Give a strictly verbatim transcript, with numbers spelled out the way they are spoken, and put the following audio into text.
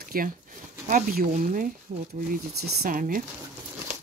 Объемный, вот вы видите сами.